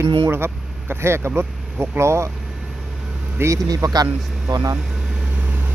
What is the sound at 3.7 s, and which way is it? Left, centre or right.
Speech, right.